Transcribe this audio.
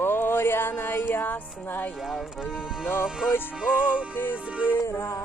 Зоряна ясная, видно, хоч голки збирай.